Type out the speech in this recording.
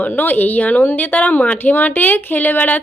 এই আনন্দে তারা মাঠে মাঠে খেলে বেড়াচ্ছে।